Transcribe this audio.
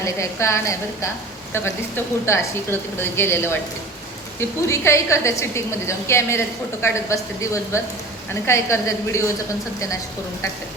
काय का नाही बरं का. तर दिसतं कुठं अशी इकडं तिकडं गेलेलं वाटते. ते पुरी काही करतात सिटिंगमध्ये जाऊन कॅमेऱ्यात फोटो काढत बसतात दिवसभर आणि काय करतात, व्हिडिओचं पण सत्यानाश करून टाकतात.